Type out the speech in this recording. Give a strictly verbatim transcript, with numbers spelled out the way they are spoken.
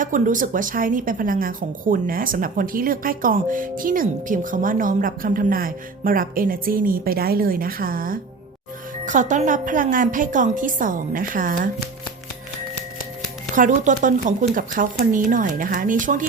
ถ้าคุณรู้สึกว่าใช่นี่เป็นพลังงานของคุณนะสำหรับคนที่เลือกไพ่กองที่ หนึ่ง พิมพ์คำว่าน้อมรับคำทำนาย มารับ energy นี้ไปได้เลยนะคะ ขอต้อนรับพลังงานไพ่กองที่ สอง นะคะ ขอดูตัวตนของคุณกับเขาคนนี้หน่อยนะคะ ในช่วงที่